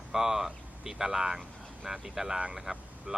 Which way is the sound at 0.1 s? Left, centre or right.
Centre.